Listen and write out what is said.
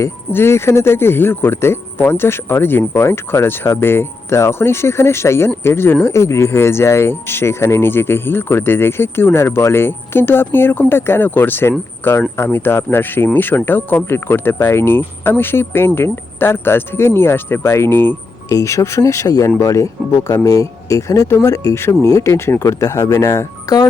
যে এখানে তাকে হিল করতে 50 অরিজিন পয়েন্ট খরচ হবে। তখনই সেখানে সাইয়ান এর জন্য এগ্রি হয়ে যায়। সেখানে নিজেকে হিল করতে দেখে কিউনার বলে, কিন্তু আপনি এরকমটা কেন করছেন? কারণ আমি তো আপনার সেই মিশনটাও কমপ্লিট করতে পারিনি, আমি সেই পেন্ডেন্ট তার কাছ থেকে নিয়ে আসতে পারিনি। এইসব শুনে সাইয়ান বলে, বোকা মেয়ে, এখানে তোমার এইসব নিয়ে টেনশন করতে হবে না, কারণ